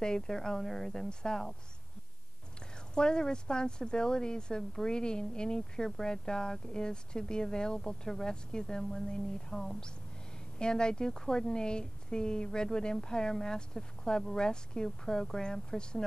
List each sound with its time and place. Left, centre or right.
0.0 s speech: centre
2.9 s a woman's voice: left